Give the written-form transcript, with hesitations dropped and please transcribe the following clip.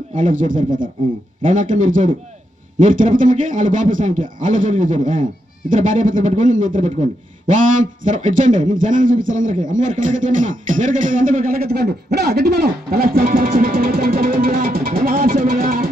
వాళ్ళకి జోడు సరిపోతారు. రవణక్క మీరు జోడు, మీరు తిరుపతమ్మకి, వాళ్ళు గోపస్వామికి, వాళ్ళ జోడు ఈ జోడు. ఇద్దరు భార్య భర్తలు పట్టుకోండి, మీ ఇద్దరు పట్టుకోండి. సరే ఇచ్చండి, మీ జనాన్ని చూపించాలి అందరికీ. అమ్మవారు కళ్ళకెత్తుకోండి అమ్మా, వేరే అందరూ కళ్ళకెత్తుకోండి. గట్టి మనం.